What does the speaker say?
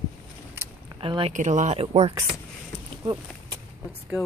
I like it a lot. It works. Oh, let's go.